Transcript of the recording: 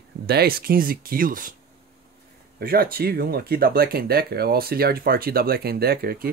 10, 15 quilos. Eu já tive um aqui da Black & Decker, é o auxiliar de partida da Black & Decker aqui.